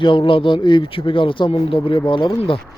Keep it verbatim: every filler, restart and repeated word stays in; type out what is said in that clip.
Yavrulardan iyi bir köpek alırsam onu da buraya bağlarım da.